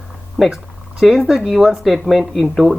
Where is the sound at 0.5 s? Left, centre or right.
Centre.